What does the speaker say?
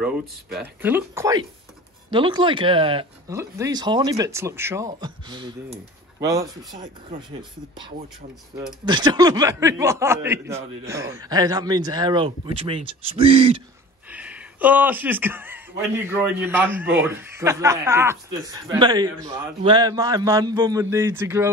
Road spec. They look quite... They look like, look, these horny bits look short. Yeah, they do. Well, that's what cyclocross, it's for the power transfer. They don't look very wide. No, they don't. Hey, that means aero, which means speed. Oh, she's got... When you're growing your man bun, because they're hipster spec, Mate, where my man bun would need to grow.